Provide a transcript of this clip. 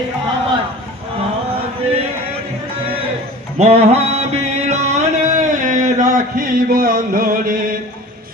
সবাই। মহামিলনে রাখি বন্ধনে।